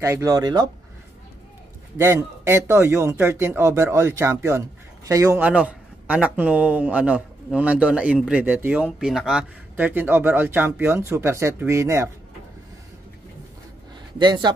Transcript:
Kay Glory Love. Then, eto yung 13 overall champion. Siya yung anak nung nandoon na inbreed. Ito yung pinaka 13 overall champion, super set winner. Then sa